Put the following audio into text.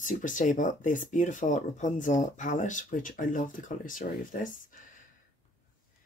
Super Stable, this beautiful Rapunzel palette, which I love the colour story of this.